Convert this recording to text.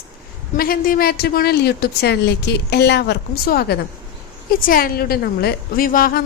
Mehndi matrimonial YouTube ചാനലിലേക്ക് എല്ലാവർക്കും സ്വാഗതം. ഈ ചാനലിലൂടെ നമ്മൾ വിവാഹ